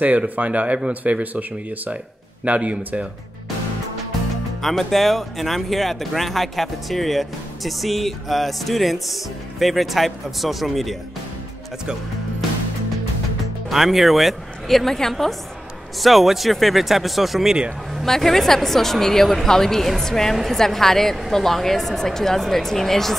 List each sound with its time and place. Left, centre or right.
0.0 s speech: right
2.4 s speech: right
4.6 s speech: centre
13.7 s speech: centre
18.0 s a woman's voice: centre